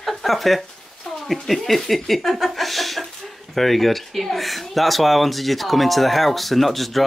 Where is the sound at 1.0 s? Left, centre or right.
Centre.